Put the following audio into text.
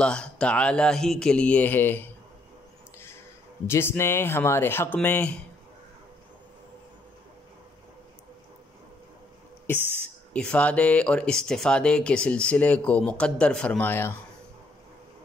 अल्लाह ताला ही के लिए है, जिसने हमारे हक़ में इस इफ़ादे और इस्तिफ़ादे के सिलसिले को मुक़द्दर फ़रमाया।